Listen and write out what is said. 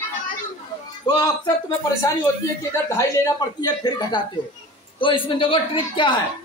तो अक्सर तुम्हें परेशानी होती है कि इधर 2.5 लेना पड़ती है फिर घटाते हो, तो इसमें देखो ट्रिक क्या है।